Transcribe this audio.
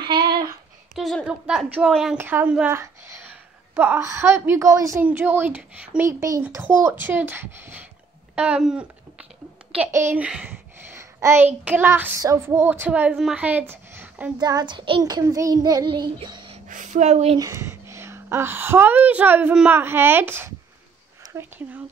Hair doesn't look that dry on camera, but I hope you guys enjoyed me being tortured, getting a glass of water over my head and Dad inconveniently throwing a hose over my head. Freaking hell.